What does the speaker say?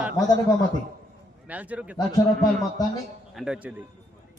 మొదటి బహుమతి 1,00,000 రూపాయల మొత్తాన్ని అంటే వచ్చింది.